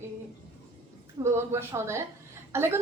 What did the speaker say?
I był ogłoszony, ale go